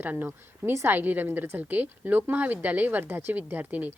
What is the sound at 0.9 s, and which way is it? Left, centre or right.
A woman's voice, right.